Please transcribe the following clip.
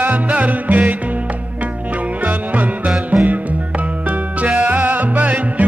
Ndar géej ñu naan mandali ca.